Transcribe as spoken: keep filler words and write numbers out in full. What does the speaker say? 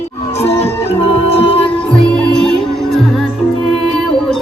สุนทรศรี แก้ว